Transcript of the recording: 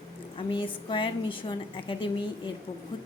আমি square mission academy এর পক্ষ।